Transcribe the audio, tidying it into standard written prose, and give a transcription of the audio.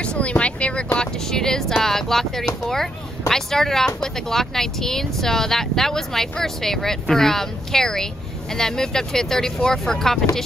Personally, my favorite Glock to shoot is Glock 34. I started off with a Glock 19, so that was my first favorite for carry, and then moved up to a 34 for competition.